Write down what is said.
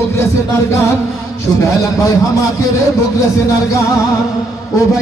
বগরে সেনার গান, শুনাইলাম ভাই হামাকে রে বগরে সেনার গান। ও ভাই।